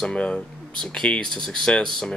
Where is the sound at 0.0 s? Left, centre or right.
Centre.